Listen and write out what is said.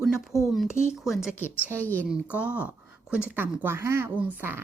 อุณหภูมิที่ควรจะเก็บแช่เย็นก็ควรจะต่ำกว่า 5 องศา